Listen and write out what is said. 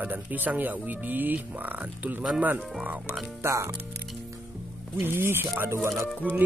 Dan pisang ya. Widih, mantul teman-teman. Wow, mantap. Wih, ada warna kuning.